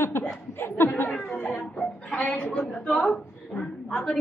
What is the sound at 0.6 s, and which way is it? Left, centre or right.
Speech, left.